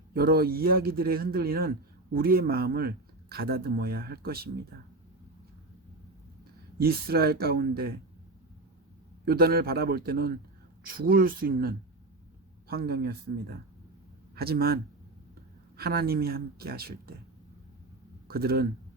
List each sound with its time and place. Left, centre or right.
0.1 s speech: right
6.7 s speech: right
9.2 s speech: right
15.8 s speech: right
18.3 s speech: right